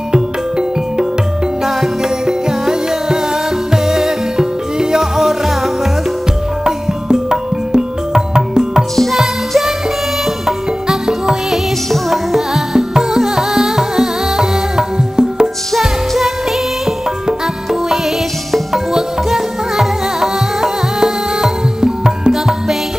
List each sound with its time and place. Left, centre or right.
0.1 s music: centre
2.2 s music: centre
6.6 s music: centre
8.9 s music: centre
10.4 s music: centre
18.9 s music: centre
22.3 s music: centre